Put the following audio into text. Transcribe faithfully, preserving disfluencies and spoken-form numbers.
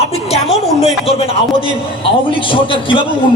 আপনি কেমন উন্নয়ন করবেন? আমাদের আওয়ামী লীগ সরকার কিভাবে?